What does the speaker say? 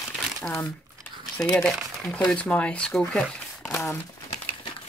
So yeah, that concludes my school kit.